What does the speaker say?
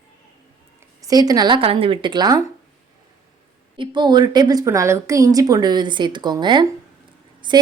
சேர்த்து நல்லா கலந்து விட்டுக்கலாம். இப்போது 1 டேபிள் ஸ்பூன் அளவுக்கு இஞ்சி பூண்டு விழுது சேர்த்துக்கோங்க.